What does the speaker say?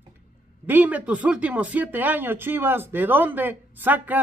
Dime tus últimos 7 años, Chivas, ¿de dónde sacas?